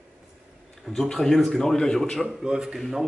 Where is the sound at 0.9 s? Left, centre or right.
Centre.